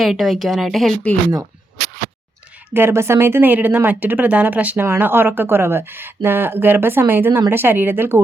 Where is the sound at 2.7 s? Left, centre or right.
Right.